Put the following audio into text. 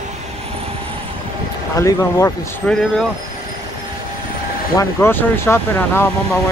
I live and work in Streeterville. Went grocery shopping and now I'm on my way.